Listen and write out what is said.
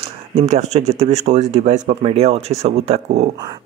ଯେମିତି ଆସୁଛି, ଯେତେ ବି ଷ୍ଟୋରେଜ୍ ଡିଭାଇସ୍ ବା ମିଡ଼ିଆ ଅଛି, ସବୁ ତାକୁ।